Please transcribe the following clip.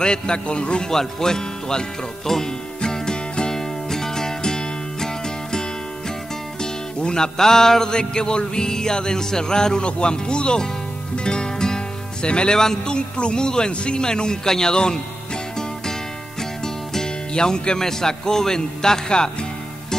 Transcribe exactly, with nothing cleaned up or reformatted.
Carreta con rumbo al puesto, al trotón. Una tarde que volvía de encerrar unos guampudos, se me levantó un plumudo encima en un cañadón. Y aunque me sacó ventaja,